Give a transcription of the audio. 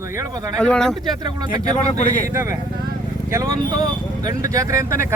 ಹೇಳ್ಬೋದು ಅಣ್ಣ. ಅಲ್ವಾ ಅಣ್ಣ? ಗಂಡು ಜಾತ್ರೆಗಳು ಅಂತ ಕೆಲವೊಂದು ಇದಾವೆ. ಕೆಲವೊಂದು ಗಂಡು ಜಾತ್ರೆ ಅಂತಾನೆ.